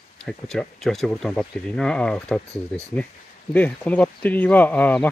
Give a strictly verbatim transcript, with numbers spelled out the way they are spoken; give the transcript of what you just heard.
はい、こちらじゅうはちボルトのバッテリーがふたつですね。で、このバッテリーは、